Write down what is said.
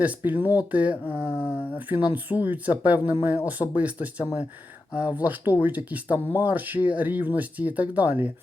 Спільноти фінансуються певними особистостями, влаштовують якісь там марші рівності і так далі.